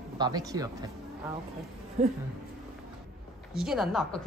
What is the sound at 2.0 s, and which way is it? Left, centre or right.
Speech, right.